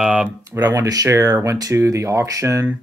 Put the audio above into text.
What I wanted to share, went to the auction.